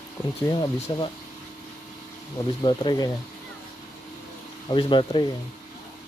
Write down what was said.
Kuncinya nggak bisa, Pak. Habis baterai kayaknya. Habis baterai kayaknya.